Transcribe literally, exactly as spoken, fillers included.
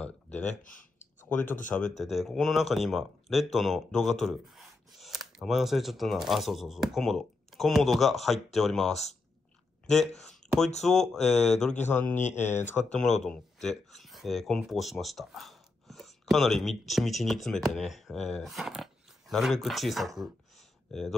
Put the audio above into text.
でね、そこでちょっと喋ってて、ここの中に今、レッドの動画撮る。名前忘れちゃったな。あ、そうそうそう、コモド。コモドが入っております。で、こいつを、えー、ドルキンさんに、えー、使ってもらおうと思って、えー、梱包しました。かなりみっちみちに詰めてね、えー、なるべく小さく、えー、